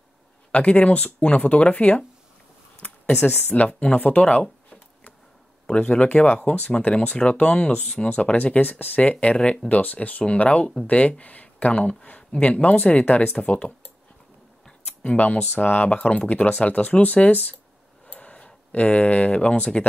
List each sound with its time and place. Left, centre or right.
0.5 s speech: left
3.6 s speech: left
8.5 s speech: left
15.0 s speech: left
15.5 s speech: left; by 19.8 s centre